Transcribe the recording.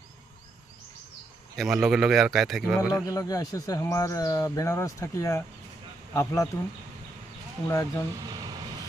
এমার লগে লগে আর কায় থাকিবা পারে? আমার লগে লগে আসেছে আমার বেনারস থাকিয়া আফলাতুন, তোমরা একজন।